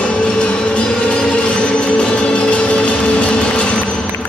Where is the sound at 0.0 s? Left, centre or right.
Left.